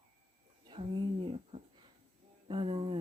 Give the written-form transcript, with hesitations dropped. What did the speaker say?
장애인이라 나는.